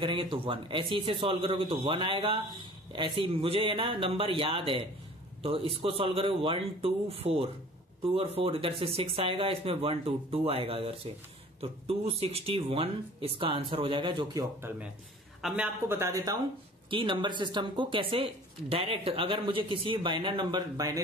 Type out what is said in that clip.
करेंगे तो 1, ऐसे इसे सॉल्व करोगे तो 1 आएगा। ऐसे ही मुझे है ना नंबर याद है तो इसको सॉल्व करोगे 1 2 4, 2 और 4 इधर से 6 आएगा, इसमें 1 2 2 आएगा इधर से, तो 261 इसका आंसर हो जाएगा जो कि ऑक्टल में है। अब मैं आपको बता देता हूं कि नंबर सिस्टम को कैसे डायरेक्ट, अगर मुझे किसी बाइनरी